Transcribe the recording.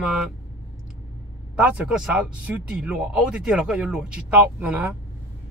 Mas tab txawm koj xav xwb tim luam aub tiag tiag los koj yuav luam tsis tau no na.